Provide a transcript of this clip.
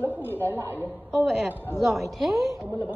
Nó không bị tái lại nhá. Ô vậy à, giỏi thế. Ông ấy là.